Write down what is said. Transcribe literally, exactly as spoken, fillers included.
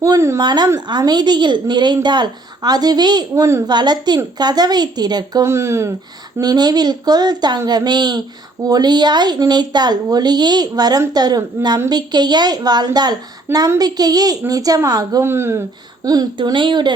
உன் மனம் அமைதியில் நிறைந்தால் அதுவே உன் வளத்தின் கதவை திறக்கும். நினைவில் கொள் தங்கமே, ஒளியாய் நினைத்தால் ஒளியே வரம் தரும். நம்பிக்கையாய் வாழ்ந்தால் நம்பிக்கையே நிஜமாகும். உன் துணையுடன்.